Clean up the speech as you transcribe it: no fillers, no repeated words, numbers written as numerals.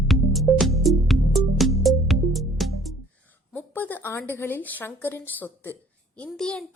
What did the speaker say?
30 ஆண்டுகளில் ஷங்கரின் சொத்து. இந்தியன்.